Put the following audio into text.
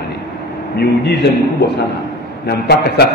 Miujiza mikubwa sana, na mpaka sasa.